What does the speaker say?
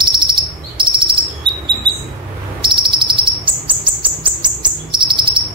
(no speech)